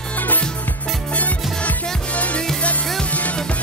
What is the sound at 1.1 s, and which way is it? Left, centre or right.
Music, left.